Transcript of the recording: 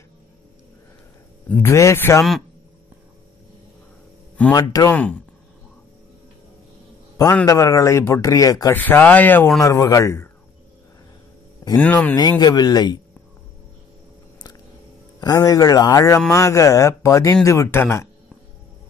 துவேஷம் மற்றும் பாண்டவர்களை பற்றிய கஷாய உணர்வுகள் இன்னும் நீங்கவில்லை. அவைகள் ஆழமாக பதிந்து விட்டன.